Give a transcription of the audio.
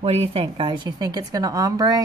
What do you think, guys? You think it's going to ombre?